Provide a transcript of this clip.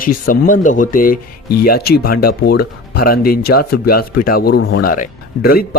संबंध होते याची भांडाफोड फरांदेंच्याच व्यासपीठावरून होणार आहे. ललित.